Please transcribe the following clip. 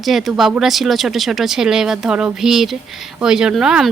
যেহেতু বাবুরা ছিল ছোট ছোট ছেলে, এবার ধরো ভিড়, ওই জন্য।